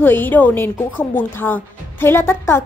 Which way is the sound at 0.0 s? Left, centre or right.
Left.